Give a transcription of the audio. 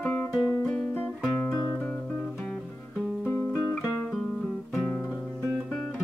(no speech)